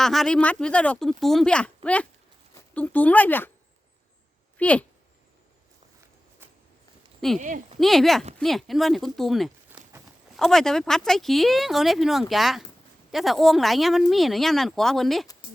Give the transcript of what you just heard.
ฮาริมัดมีแต่ดอกตุ้มๆเพี่ยเนี่ย ตุ้มๆเลยเพี่ย พี่ นี่นี่เพี่ยนี่เห็นว่านี่ตุ้มๆเนี่ย เอาไว้แต่ไปพัดใส่ขิงเอาเนี่ยพี่น้องจ๋าจะสะโองหลายเงี้ยมันมีนะยามนั้นขอเพิ่นดิ